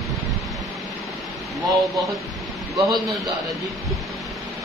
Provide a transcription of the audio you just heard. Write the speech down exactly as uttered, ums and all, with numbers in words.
वाह, बहुत बहुत मज़ेदार है जी।